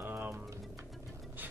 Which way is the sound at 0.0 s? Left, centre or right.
Right.